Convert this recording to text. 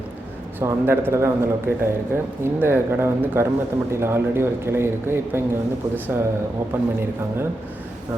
So அந்த இடத்துல தான் வந்து லொக்கேட் ஆகிருக்கு. இந்த கடை வந்து கருமத்தம்பட்டியில் ஆல்ரெடி ஒரு கிளை இருக்குது. இப்போ இங்கே வந்து புதுசாக ஓப்பன் பண்ணியிருக்காங்க.